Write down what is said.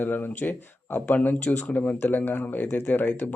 నెల నుంచి. అప్పటి నుంచి చూసుకుంటే మన తెలంగాణలో ఏదైతే రైతు